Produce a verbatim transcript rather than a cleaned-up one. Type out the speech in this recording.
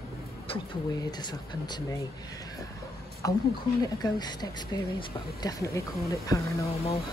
Proper weird has happened to me. I wouldn't call it a ghost experience, but I would definitely call it paranormal.